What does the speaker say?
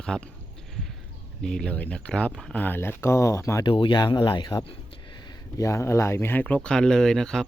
ครับ นี่เลยนะครับ แล้วก็มาดูยางอะไหล่ครับ ยางอะไหล่มีให้ครบคันเลยนะครับ